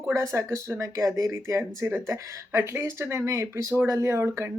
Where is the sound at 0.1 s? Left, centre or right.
Right.